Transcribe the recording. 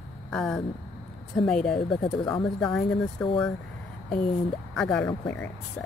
tomato because it was almost dying in the store, and I got it on clearance.